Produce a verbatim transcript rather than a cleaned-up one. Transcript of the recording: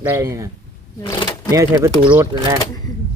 ได้นี่นะ เนี่ยใช้ประตูรถนะ.